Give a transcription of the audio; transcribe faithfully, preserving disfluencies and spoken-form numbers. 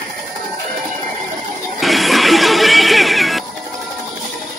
サイコブレイク。